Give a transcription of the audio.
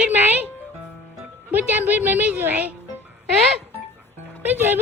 ไหม บุญจำพื้นมันไม่สวย ฮะ ไม่สวย.